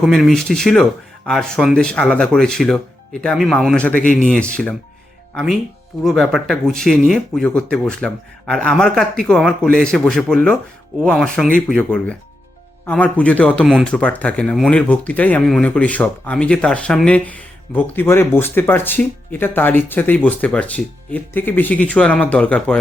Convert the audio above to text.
রকমের মিষ্টি ছিল আর সন্দেশ আলাদা করে ছিল। এটা আমি মা মনসা থেকেই নিয়ে এসেছিলাম। আমি পুরো ব্যাপারটা গুছিয়ে নিয়ে পুজো করতে বসলাম। আর আমার কার্তিকও আমার কোলে এসে বসে পড়লো, ও আমার সঙ্গেই পুজো করবে। আমার পুজোতে অত মন্ত্রপাঠ থাকে না, মনের ভক্তিটাই আমি মনে করি সব। আমি যে তার সামনে ভক্তিভরে বসতে পারছি, এটা তার ইচ্ছাতেই বসতে পারছি, এর থেকে বেশি কিছু আর আমার দরকার পড়ে।